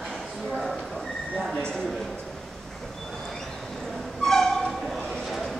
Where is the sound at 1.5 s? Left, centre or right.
Centre.